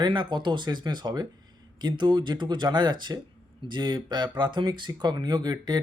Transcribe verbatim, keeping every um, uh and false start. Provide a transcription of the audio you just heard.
জানি না কত শেষমেশ হবে, কিন্তু যেটুকু জানা যাচ্ছে যে প্রাথমিক শিক্ষক নিয়োগে টেট।